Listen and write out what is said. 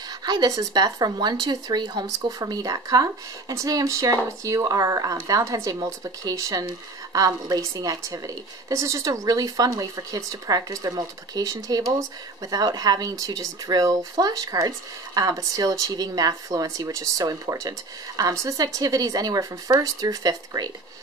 Hi, this is Beth from 123homeschool4me.com, and today I'm sharing with you our Valentine's Day multiplication lacing activity. This is just a really fun way for kids to practice their multiplication tables without having to just drill flashcards, but still achieving math fluency, which is so important. So this activity is anywhere from 1st through 5th grade.